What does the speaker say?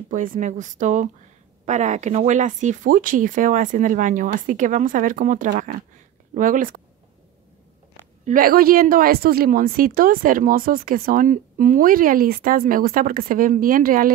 Pues me gustó para que no huela así fuchi y feo así en el baño. Así que vamos a ver cómo trabaja. Luego yendo a estos limoncitos hermosos que son muy realistas. Me gusta porque se ven bien reales.